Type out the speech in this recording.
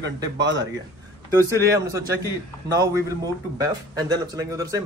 घंटे बाद आ रही है। तो इसीलिए हमने सोचा कि now we will move to Banff and then अब चलेंगे उधर से।